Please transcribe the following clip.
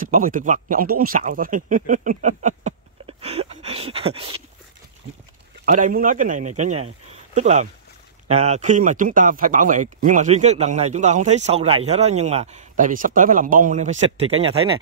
Bảo vệ thực vật, nhưng ông Tú ông xạo thôi. Ở đây muốn nói cái này này cả nhà, tức là khi mà chúng ta phải bảo vệ, nhưng mà riêng cái lần này chúng ta không thấy sâu rầy hết đó, nhưng mà tại vì sắp tới phải làm bông nên phải xịt, thì cả nhà thấy nè.